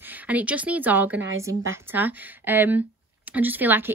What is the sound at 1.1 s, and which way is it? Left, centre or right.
Speech, right.